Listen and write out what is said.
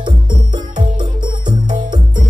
(no speech)